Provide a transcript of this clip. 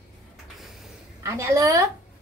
អាអ្នកលើ។